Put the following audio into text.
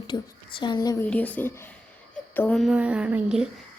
YouTube ചാനലിലെ വീഡിയോസിൽ തോന്നുകയാണെങ്കിൽ.